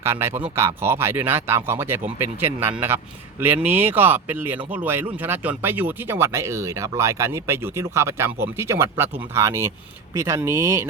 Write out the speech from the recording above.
การใดผมต้องกราบขออภัยด้วยนะ ตามความเข้าใจผมเป็นเช่นนั้นนะครับเหรียญนี้ก็เป็นเหรียญหลวงพ่อรวยรุ่นชนะจนไปอยู่ที่จังหวัดไหนเอ่ยนะครับรายการนี้ไปอยู่ที่ลูกค้าประจำผมที่จังหวัดปทุมธานีพี่ท่านนี้